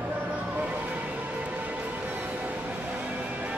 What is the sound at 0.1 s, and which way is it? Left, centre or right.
Music, centre.